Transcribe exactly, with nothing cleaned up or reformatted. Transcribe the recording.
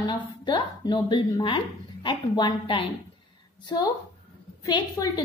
Of the nobleman at one time. So faithful to.